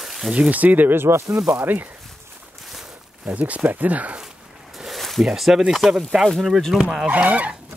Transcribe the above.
As you can see, there is rust in the body, as expected. We have 77,000 original miles on it.